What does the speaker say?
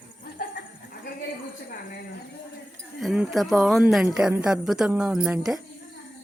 ఎంత బాగుందంటే, అంత అద్భుతంగా ఉందంటే.